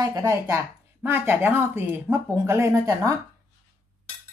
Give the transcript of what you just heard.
ก็ได้จ้ะ มาจ้ะ เดี๋ยวเฮาสิมาปรุงกันเลยเนาะจ้ะเนาะ